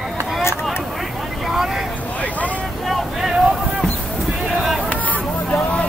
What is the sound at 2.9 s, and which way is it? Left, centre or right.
Vehicle, centre.